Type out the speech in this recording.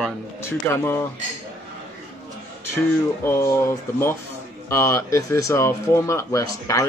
Run 2 Gamma, 2 of the Moth. If it's a format where